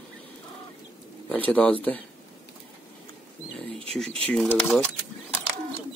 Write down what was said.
Bəlkə də azdır. Yəni 2 gündə də olar.